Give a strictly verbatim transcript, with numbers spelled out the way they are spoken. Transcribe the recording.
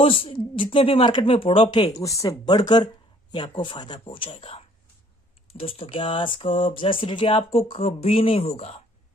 उस जितने भी मार्केट में प्रोडक्ट है उससे बढ़कर ये आपको फायदा पहुंचाएगा। दोस्तों गैस, कब्ज, एसिडिटी आपको कभी नहीं होगा।